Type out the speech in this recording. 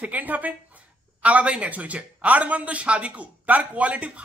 Second হাফে আলাদাই match হয়েছে। আরমান্দো সাদিকু তার কোয়ালিটি।